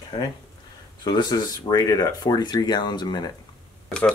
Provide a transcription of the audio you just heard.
Okay, so this is rated at 43 gallons a minute. So that's